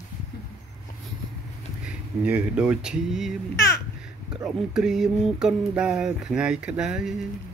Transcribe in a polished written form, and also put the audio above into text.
ញើសដូចឈាមក្រុមក្រៀមកណ្ដាលថ្ងៃក្តៅ។